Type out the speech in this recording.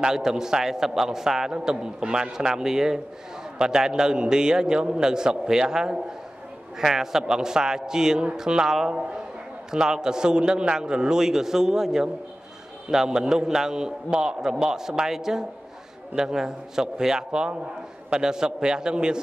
ដៅត្រឹម40អង្សាហ្នឹងទៅប្រហែលឆ្នាំនេះឯង ប៉ុន្តែនៅឥណ្ឌាញោម នៅស្រុកព្រះ50អង្សាជាង ថ្នល់កស៊ូហ្នឹងឡើងរលួយកស៊ូញោម ដល់មនុស្សឡើងបករបកស្បែកហ្នឹង ស្រុកព្រះផង ប៉ុន្តែស្រុកព្រះហ្នឹងមាន។